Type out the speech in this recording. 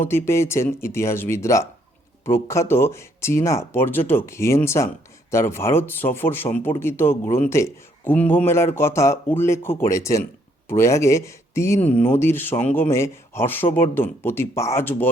নথি পেয়েছেন ইতিহাসবিদরা। প্রখ্যাত চীনা পর্যটক হিয়েনসাং তার ভারত সফর সম্পর্কিত গ্রন্থে কুম্ভমেলার কথা উল্লেখ করেছেন। প্রয়াগে তিন নদীর সঙ্গমে হর্ষবর্ধন প্রতি 5